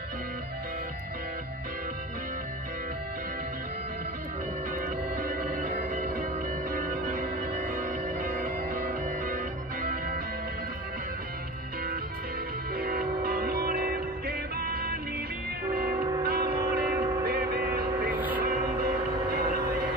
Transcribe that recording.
Amores que van y vienen, amores de vez en cuando.